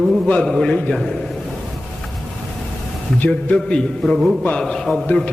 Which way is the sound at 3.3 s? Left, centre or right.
Centre.